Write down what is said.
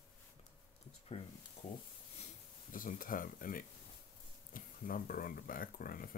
Looks pretty cool. It doesn't have any number on the back or anything.